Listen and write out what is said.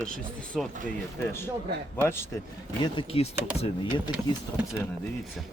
600 є теж. Добре. Бачите, є такі струбцини, є такі струбцини, дивіться.